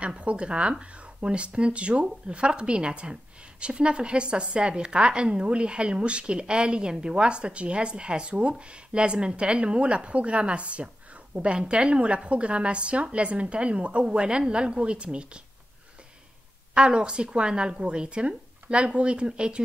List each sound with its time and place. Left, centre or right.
0.0 s speech: right
16.7 s speech: right